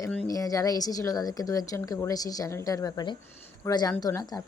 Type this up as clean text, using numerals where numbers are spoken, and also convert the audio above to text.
যারা এসেছিলো তাদেরকে দু একজনকে বলেছি চ্যানেলটার ব্যাপারে, ওরা জানতো না। তারপর।